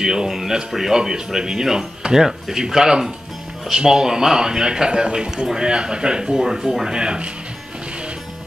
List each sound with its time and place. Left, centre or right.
0.0 s a man's voice: centre
6.9 s speech: right